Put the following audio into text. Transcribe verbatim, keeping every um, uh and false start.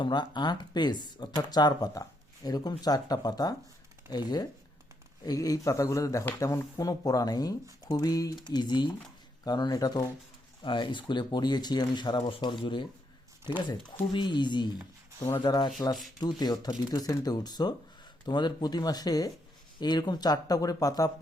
তোমরা আট পেজ অর্থাৎ চার পাতা, এরকম চারটা পাতা, এই যে এই এই পাতাগুলোতে দেখো তেমন কোনো পড়া নেই, খুবই ইজি, কারণ এটা তো স্কুলে পড়িয়েছি আমি সারা বছর জুড়ে, ঠিক আছে? খুবই ইজি। তোমরা যারা ক্লাস টুতে অর্থাৎ দ্বিতীয় শ্রেণীতে উঠছো, তোমাদের প্রতি মাসে এইরকম চারটা করে পাতা।